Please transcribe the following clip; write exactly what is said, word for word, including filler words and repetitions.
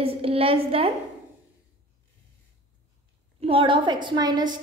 Is less than mod of x minus.